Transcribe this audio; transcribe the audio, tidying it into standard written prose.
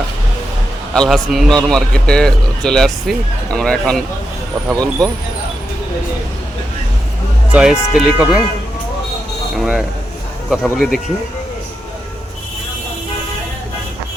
আলহাজ মুনোয়ার মার্কেটে চলে আসছি। আমরা এখন কথা বলবো চয়েস টেলিকমে, আমরা কথা বলি দেখি।